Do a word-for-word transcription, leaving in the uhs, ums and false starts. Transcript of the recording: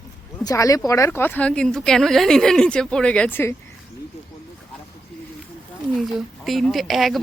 জালে পড়ার কথা, কিন্তু কেন জানি না নিচে পড়ে গেছে। নিজ তিনটে এক।